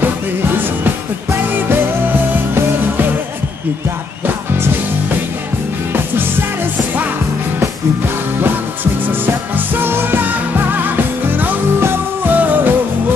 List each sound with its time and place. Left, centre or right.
2.5 s music: right
9.8 s music: right